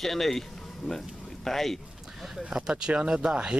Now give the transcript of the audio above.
Aí, né? Tá aí. A Tatiana é da